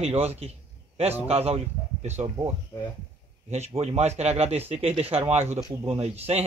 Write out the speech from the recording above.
Maravilhosa aqui. Peço um casal de pessoa boa. É. Gente boa demais. Quero agradecer que eles deixaram uma ajuda pro Bruno aí de R$ 100.